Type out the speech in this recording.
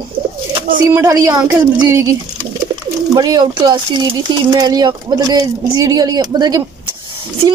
Cement वाली आंख है जीरी की, बड़ी आउट क्लास की जीरी थी। मैली मतलब जीरी वाली, मतलब कि।